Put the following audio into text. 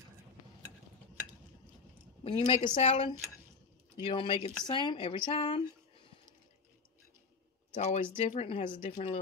When you make a salad, you don't make it the same every time. It's always different and has a different little